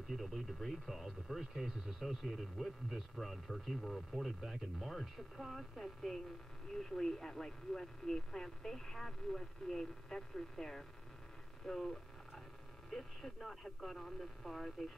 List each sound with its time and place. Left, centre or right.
0.1 s speech: centre
11.6 s a sound: centre
12.9 s speech: centre